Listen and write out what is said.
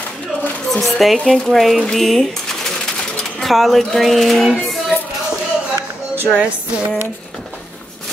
Some steak and gravy, collard greens, dressing.